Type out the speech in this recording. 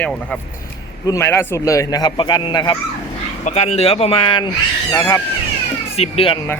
นะครับ รุ่นใหม่ล่าสุดเลยนะครับ ประกันนะครับ ประกันเหลือประมาณนะครับ 10 เดือนนะ